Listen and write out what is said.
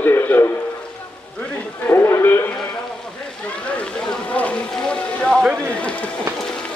Zo. Volgende.